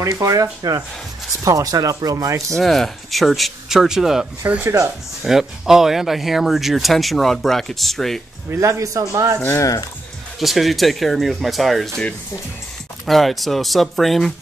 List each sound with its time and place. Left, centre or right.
0.0 s speech: right
1.4 s speech: right
2.5 s speech: centre
8.5 s speech: right
9.5 s speech: left
10.4 s speech: centre
13.0 s speech: centre